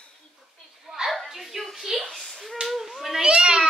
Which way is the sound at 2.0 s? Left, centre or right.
Centre.